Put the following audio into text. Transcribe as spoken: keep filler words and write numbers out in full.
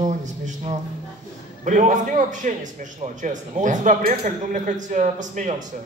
Не смешно? Блин, в Москве вообще не смешно, честно. Мы Да? вот сюда приехали, думали, хоть э, посмеемся.